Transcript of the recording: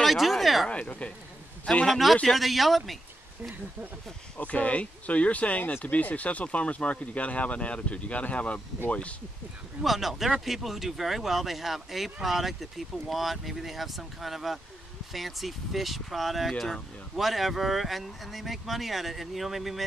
I do there. All right, okay. So And when I'm not there, they yell at me. Okay, so you're saying that to be a successful farmer's market, you got to have an attitude. You got to have a voice. Well, no, there are people who do very well. They have a product that people want. Maybe they have some kind of a fancy fish product or whatever, and they make money at it. And, you know, maybe